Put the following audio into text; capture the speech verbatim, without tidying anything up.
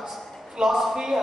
Philosophy.